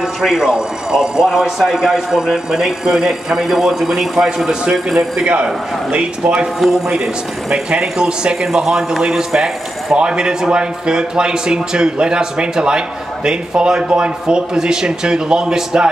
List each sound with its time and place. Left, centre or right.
0.2 s a man's voice: centre
5.2 s a man's voice: right